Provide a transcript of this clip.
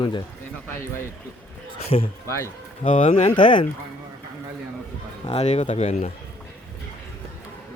যায়। ভাই। ও, এমন থাকেন। আর এই কথা কেন না।